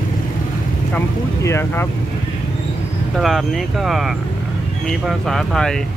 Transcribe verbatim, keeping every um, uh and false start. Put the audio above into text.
กัมพูเชียครับ ตลาดนี้ก็ มีภาษาไทย